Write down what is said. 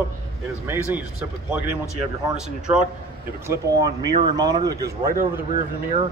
It is amazing. You just simply plug it in once you have your harness in your truck. You have a clip-on mirror and monitor that goes right over the rear of your mirror.